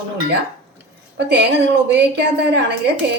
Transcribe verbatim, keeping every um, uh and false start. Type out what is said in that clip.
ഒന്നുമില്ല. അപ്പോൾ തേങ്ങ നിങ്ങൾ ഉപയോഗിക്കാത്തവരാണെങ്കിൽ തേങ്ങ.